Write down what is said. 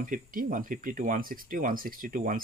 150, 150 to 160, 160 to one.